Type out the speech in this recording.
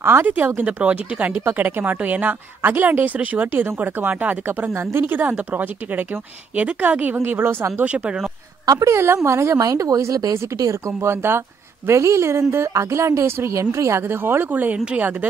ஆதித்யாவுக்கு இந்த ப்ராஜெக்ட் கண்டிப்பா கிடைக்க மாட்டோம். ஏன்னா அகிலாண்டேஸ்வரி ஷுவர்ட்டி எதுவும் கொடுக்க மாட்டோம். அதுக்கப்புறம் நந்தினிக்கு தான் அந்த ப்ராஜெக்ட் கிடைக்கும். எதுக்காக இவங்க இவ்வளவு சந்தோஷப்படணும்? அப்படியெல்லாம் வனஜா மைண்ட் வாய்ஸ்ல பேசிக்கிட்டே இருக்கும்போது தான் வெளியிலிருந்து அகிலாண்டேஸ்வரி என்ட்ரி ஆகுது, ஹாலுக்குள்ள என்ட்ரி ஆகுது.